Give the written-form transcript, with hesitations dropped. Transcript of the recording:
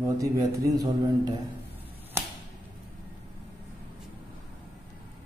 बहुत ही बेहतरीन सॉल्वेंट है।